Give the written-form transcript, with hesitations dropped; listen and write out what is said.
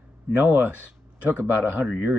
Noah took about 100 years.